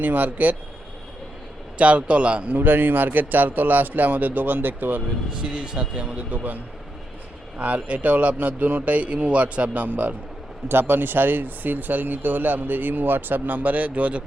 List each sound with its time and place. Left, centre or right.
0.0 s speech: right
1.8 s speech: right
2.6 s speech: right
5.3 s speech: centre
6.3 s speech: right
7.6 s speech: right
10.7 s speech: right